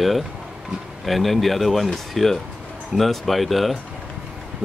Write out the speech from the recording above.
Here, and then the other one is here, nursed by the